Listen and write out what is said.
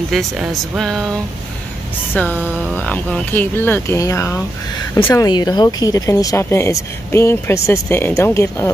This as well. So I'm gonna keep looking, y'all. I'm telling you, the whole key to penny shopping is being persistent and don't give up.